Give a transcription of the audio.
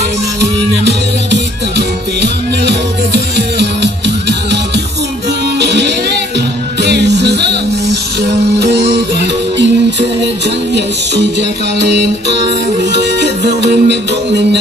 Adrenalina en medio de la pista, pompeame lo que sea. I like your boom boom. Eso dos. Intelligent, yes, she Jacqueline Ari. Hit the way me going.